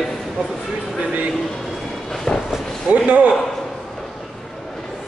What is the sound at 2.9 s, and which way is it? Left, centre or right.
Speech, right.